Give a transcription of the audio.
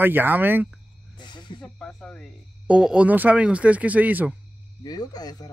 Allá, men. Ese sí se pasa de... O no saben ustedes qué se hizo. Yo digo que debe estar.